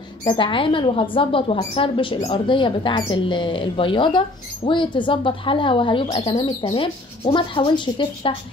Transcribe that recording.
تتعامل وهتظبط وهتخربش الأرضية بتاعه البياضه وتظبط حالها وهيبقى تمام التمام. وما تحاولش تفتح.